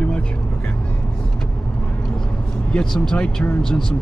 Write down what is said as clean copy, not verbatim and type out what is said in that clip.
Too much. Okay. Get some tight turns and some